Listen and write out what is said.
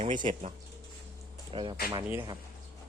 ยังไม่เสร็จเนาะ ก็จะประมาณนี้นะครับ